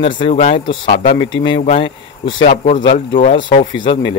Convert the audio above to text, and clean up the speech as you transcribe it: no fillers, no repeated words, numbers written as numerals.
Nursery उगाएं तो सादा मिट्टी में ही उगाएं, उससे आपको रिजल्ट जो है 100% मिले।